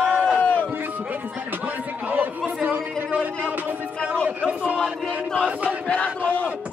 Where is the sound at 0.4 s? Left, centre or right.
Left.